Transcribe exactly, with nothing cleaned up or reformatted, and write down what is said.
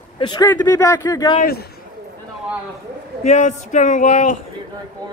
It's great to be back here, guys. Been a while. Yeah, it's been a while.